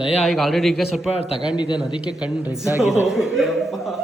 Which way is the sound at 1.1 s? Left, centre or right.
Centre.